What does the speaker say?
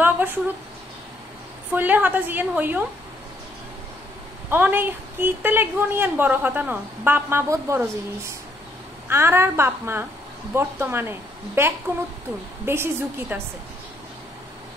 ব্লগর শুরুত ফইল্যার হতা যিয়ান হইয়ুম, অনে কিত্তে লাইগ্গুন ইয়ান বড় হতা ন, বাপ মা বউত বড় জিনিস। আঁরার বাপ মা বর্তমানে বেক্কুনত্তুন বেশি ঝুঁকিত আছে।